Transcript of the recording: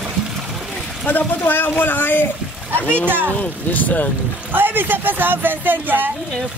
Bato poto baya omonaka ye. Apita. Oyebisa pesa 25.